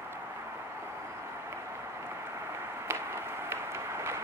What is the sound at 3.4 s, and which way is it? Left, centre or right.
Vehicle, right.